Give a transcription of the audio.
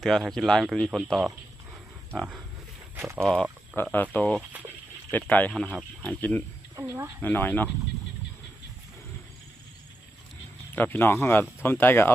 เทื่อถ้ากินหลายมันก็มีผลต่อ โตเป็ดไก่เฮานะครับ ให้กิน น้อยๆ เนาะ ก็พี่น้องเฮาก็สนใจก็เอา